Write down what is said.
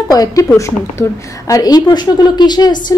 কয়েকটি প্রশ্ন উত্তর। আর এই প্রশ্নগুলো কিসে এসেছিল?